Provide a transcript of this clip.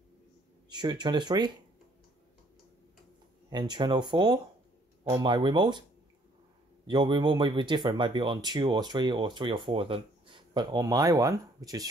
Shoot channel 3 and channel 4 on my remote. Your remote may be different, might be on 2 or 3 or 3 or 4. But on my one, which is